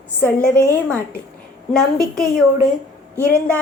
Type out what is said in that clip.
சொல்லவே மாட்டேன். நம்பிக்கையோடு இருந்தால்.